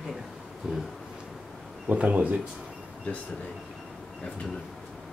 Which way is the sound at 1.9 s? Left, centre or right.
Right.